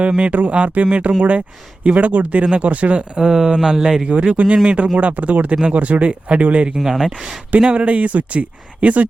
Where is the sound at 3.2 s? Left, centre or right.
Centre.